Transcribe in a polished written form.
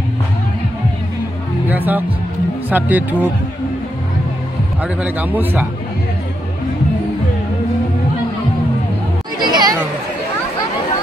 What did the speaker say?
এয়া চাওক ছাতি, ধূপ আৰু এইফালে গামোচা।